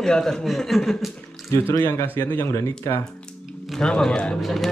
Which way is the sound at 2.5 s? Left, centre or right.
Left.